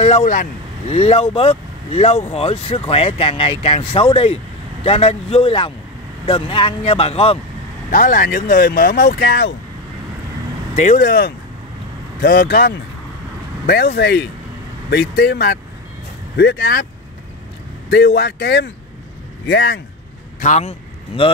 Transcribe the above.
Lâu lành, lâu bớt, lâu khỏi, sức khỏe càng ngày càng xấu đi. Cho nên vui lòng đừng ăn nha bà con. Đó là những người mỡ máu cao, tiểu đường, thừa cân, béo phì, bị tim mạch, huyết áp, tiêu hóa kém, gan, thận. Người.